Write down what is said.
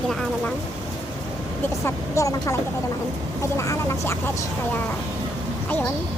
Dinaanan lang. Dito sa gilid ng palengke tayo dumaan. May dinaanan lang si Akech. Kaya, ayun.